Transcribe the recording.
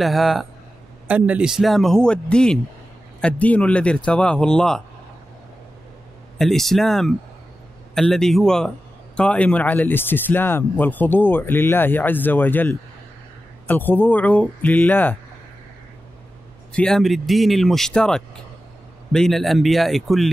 لها أن الإسلام هو الدين، الدين الذي ارتضاه الله، الإسلام الذي هو قائم على الاستسلام والخضوع لله عز وجل، الخضوع لله في أمر الدين المشترك بين الأنبياء كلهم.